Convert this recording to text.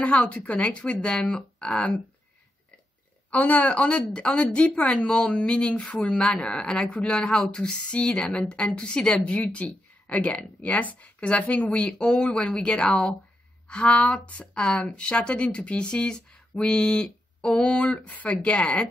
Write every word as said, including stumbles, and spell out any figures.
How to connect with them um, on a, on a, on a deeper and more meaningful manner. And I could learn how to see them and, and to see their beauty again. Yes, because I think we all, when we get our heart um, shattered into pieces, we all forget.